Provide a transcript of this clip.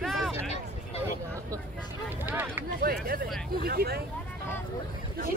Wait, Devin.